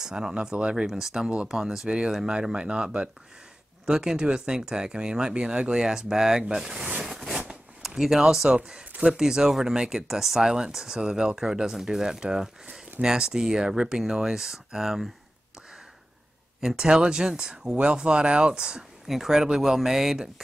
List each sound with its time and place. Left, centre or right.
0.0 s speech: centre
7.0 s a sound: centre
7.8 s speech: centre
16.6 s speech: centre